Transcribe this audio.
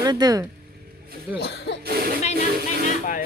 Leej twg?